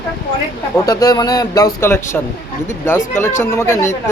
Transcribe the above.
ওটাতে মানে blouse collection, যদি ব্লাউজ কালেকশান তোমাকে নিতে।